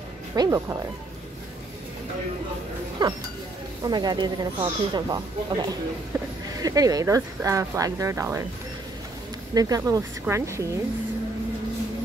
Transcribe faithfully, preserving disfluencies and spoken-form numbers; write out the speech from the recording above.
Rainbow color. Huh. Oh my god, these are gonna fall. Please don't fall. Okay. Anyway, those uh, flags are a dollar. They've got little scrunchies.